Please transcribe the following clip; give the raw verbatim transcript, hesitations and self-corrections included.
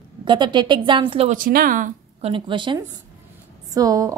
గత టెట్ ఎగ్జామ్స్లో వచ్చిన కొన్ని క్వశ్చన్స్. సో.